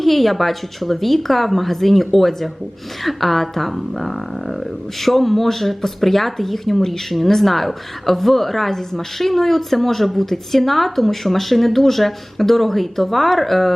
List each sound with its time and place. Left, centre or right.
0.0 s speech: centre